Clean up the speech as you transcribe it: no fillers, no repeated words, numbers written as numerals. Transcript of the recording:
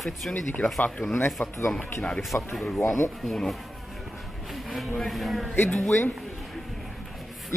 Perfezione di chi l'ha fatto, non è fatto da un macchinario, è fatto dall'uomo, uno. E due,